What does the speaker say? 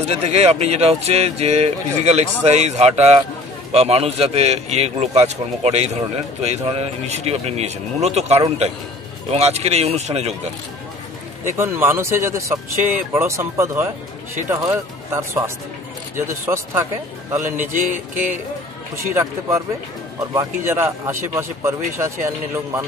থেকে আপনি যেটা হচ্ছে যে ফিজিক্যাল এক্সারসাইজ, হাঁটা বা মানুষ যাতে ইয়েগুলো কাজকর্ম করে এই ধরনের, তো এই ধরনের ইনিশিয়েটিভ আপনি নিয়েছেন, মূলত কারণটা কি এবং আজকের এই অনুষ্ঠানে যোগদান? দেখুন, মানুষের যাতে সবচেয়ে বড় সম্পদ হয় সেটা হয় তার স্বাস্থ্য। যদি সুস্থ থাকে তাহলে নিজেকে খুশি রাখতে পারবে, আর বাকি যারা আশেপাশে পরিবেশ আছে, অন্য লোক মানুষ।